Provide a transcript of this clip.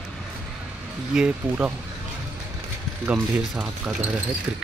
ये पूरा गंभीर साहब का घर है।